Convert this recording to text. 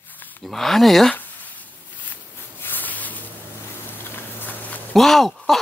Di mana ya? Wow.